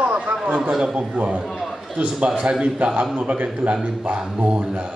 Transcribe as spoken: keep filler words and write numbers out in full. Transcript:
Tuan-tuan dan puan-puan, itu sebab saya minta UMNO bahagian Kelang ni bangunlah.